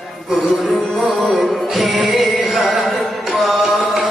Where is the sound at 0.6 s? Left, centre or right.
Right.